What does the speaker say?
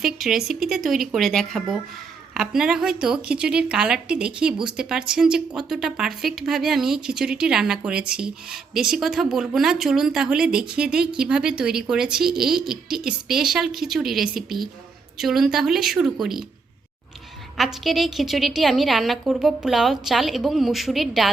Perfect রেসিপিতে তৈরি করে দেখাবো। আপনারা হয়তো খিচুড়ির কালারটি দেখেই বুঝতে পারছেন যে কতটা পারফেক্টভাবে আমি এই খিচুড়িটি রান্না করেছি। বেশি কথা বলবো না, চলুন তাহলে দেখিয়ে দেই কিভাবে তৈরি করেছি এই একটি স্পেশাল খিচুড়ি রেসিপি। চলুন তাহলে শুরু করি। আজকের এই খিচুড়িটি আমি রান্না করব পোলাও চাল এবং মুসুরির ডাল।